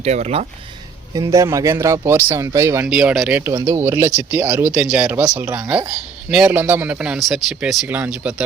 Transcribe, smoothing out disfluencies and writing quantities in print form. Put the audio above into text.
வரலாம். இந்த மகேந்திரா 475 வண்டியோட ரேட்டு வந்து 1,65,000 ரூபாய் சொல்கிறாங்க. நேரில் வந்தால் முன்ன பின்ன அனுசரித்து பேசிக்கலாம். 5-10.